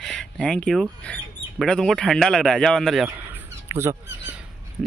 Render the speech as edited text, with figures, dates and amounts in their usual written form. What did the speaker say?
Thank you बेटा, तुमको ठंडा लग रहा है, जाओ अंदर जाओ, घुसो।